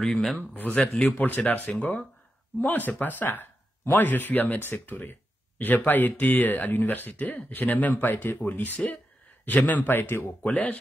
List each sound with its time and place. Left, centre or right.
0.0 s speech: centre
1.1 s speech: left